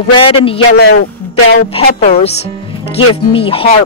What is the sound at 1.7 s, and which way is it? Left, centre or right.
A man's voice, left.